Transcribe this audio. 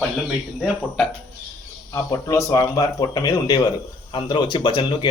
పళ్ళెం పెట్టిందే ఆ పుట్ట. ఆ పుట్టలో స్వామివారి పుట్ట మీద ఉండేవారు. అందరూ వచ్చి భజనలు.